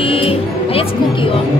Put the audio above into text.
Ayan si Cookie, oh.